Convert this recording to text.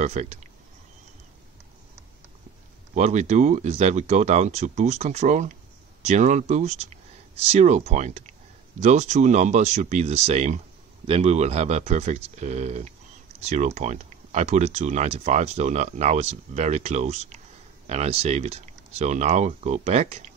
Perfect. What we do is that we go down to boost control, general boost, 0 point. Those two numbers should be the same. Then we will have a perfect 0 point. I put it to 95, so now it's very close, and I save it. So now go back.